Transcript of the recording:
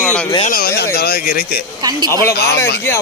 வேலை வந்து அந்த அளவுக்கு இருக்கு. கண்டிப்பா. அவ்வளவு வாடகை அடிக்க.